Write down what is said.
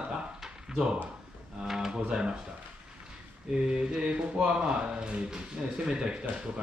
像がございました。でここはまあですね、攻めてきた人か